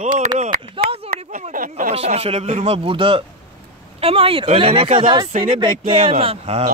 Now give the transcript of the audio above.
Doğru. Daha zor yapamadınız. Ama şimdi şöyle bir durum var burada. Ama hayır. Ölene kadar seni bekleyemem. Ha.